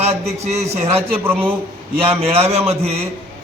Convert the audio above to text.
अध्यक्ष, शहराचे प्रमुख या मेळाव्यामध्ये.